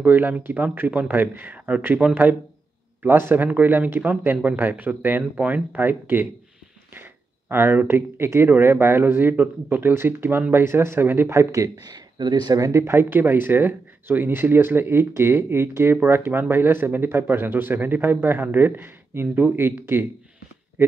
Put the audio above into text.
কৰিলে আমি কি পাম? 3.5। আৰু 3.5 প্লাছ 7 কৰিলে আমি কি পাম? 10.5। So 10.5K। আৰু ঠিক একেদৰে বায়'লজিৰ টোটেল ছিট কিমান বাঢ়িছে? 75K। যদি 75K বাঢ়িছে, চ' ইনিচিয়েলি আছিলে 8K, 8Kৰ পৰা কিমান বাঢ়িলে? 75%। So 75 by 100 into 8K।